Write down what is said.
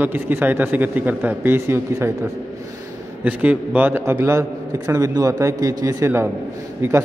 किसकी सहायता से गति करता है? पेशियों की सहायता से। इसके बाद अगला शिक्षण बिंदु आता है केंचुए से लाभ। विकास।